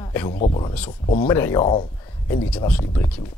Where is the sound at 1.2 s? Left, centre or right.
Centre.